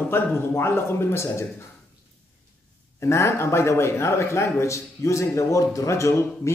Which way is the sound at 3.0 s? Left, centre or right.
Left.